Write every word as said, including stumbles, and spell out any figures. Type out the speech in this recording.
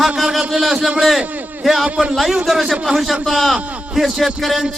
हाहाकार घातलेला असल्यामुळे हे आपण लाईव्ह दृश्य पाहू शकता. हे शेतकऱ्यांचे.